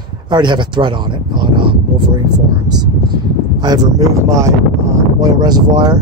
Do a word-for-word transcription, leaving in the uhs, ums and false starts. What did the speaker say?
I already have a thread on it on um, Wolverine forums. I have removed my um, oil reservoir.